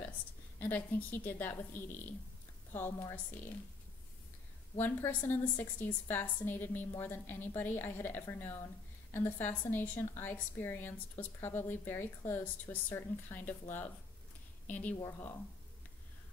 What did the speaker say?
And I think he did that with Edie. Paul Morrissey. One person in the 60s fascinated me more than anybody I had ever known, and the fascination I experienced was probably very close to a certain kind of love. Andy Warhol.